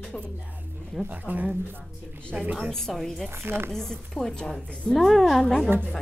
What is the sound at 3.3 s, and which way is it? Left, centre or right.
Speech, right.